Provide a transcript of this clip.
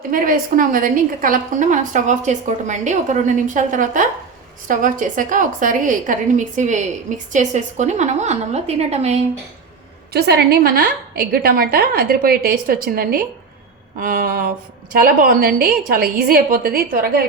కొత్తిమీర వేసుకున్నాం కదండి, ఇంకా కలపకుండా మనం స్టవ్ ఆఫ్ చేసుకోవటం అండి. ఒక 2 నిమిషాల తర్వాత స్టవ్ ఆఫ్ చేశాక ఒకసారి కర్రీని మిక్స్ చేసేసుకొని మనము అన్నంలో తినటమే. చూసారండి, మన ఎగ్ టమాటా అదిరిపోయే టేస్ట్ వచ్చిందండి. చాలా బాగుందండి, చాలా ఈజీ అయిపోతుంది, త్వరగా.